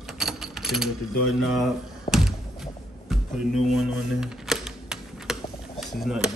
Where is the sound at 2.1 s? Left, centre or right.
Left.